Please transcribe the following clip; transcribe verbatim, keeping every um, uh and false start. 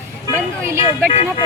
ಬಂದು ಇಲ್ಲಿ ಒಗ್ಗಟ್ಟಿನ.